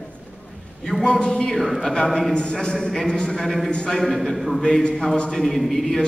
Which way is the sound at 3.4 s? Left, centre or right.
Centre.